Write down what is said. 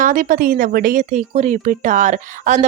ஜனாதிபதி இந்த விடயத்தை குறிப்பிட்டார். அந்த